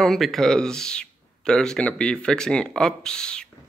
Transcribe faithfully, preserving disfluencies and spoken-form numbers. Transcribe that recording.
Because there's gonna be fixing ups.